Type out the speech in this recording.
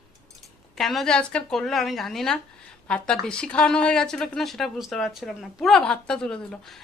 কেন যে আজকাল করলো আমি জানি না, ভাতটা বেশি খাওয়ানো হয়ে গেছিলো কিনা সেটা বুঝতে পারছিলাম না, পুরো ভাতটা তুলে দিল।